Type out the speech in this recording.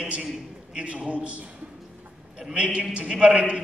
Its roots and making deliberate.